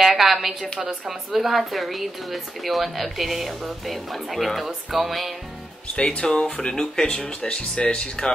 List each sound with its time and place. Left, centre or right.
0.0 s speech: centre
6.0 s speech: centre